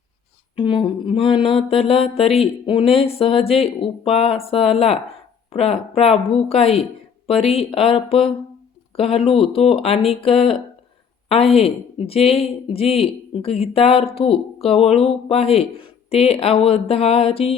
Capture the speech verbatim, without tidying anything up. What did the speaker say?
म्हणतल तरी उणे सहजे उपासला प्राभुकाई. परी अप घालू तो आणिक आहे. जे जी गीतार्थु कवळू पाहे ते अवधारी.